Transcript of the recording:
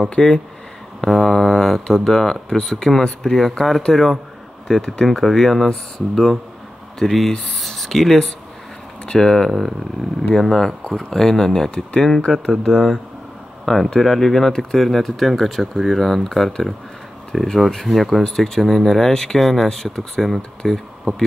Ok. Tada prisukimas prie karterio, tai atitinka 1, 2, 3 skylės. Čia viena, kur eina, neatitinka, tada... Ai, nu tai realiai viena tik tai ir neatitinka čia, kur yra ant karterio. Tai žodžiu, nieko vis tiek čia jinai nereiškia, nes čia toksai, nu, tik tai papildomas.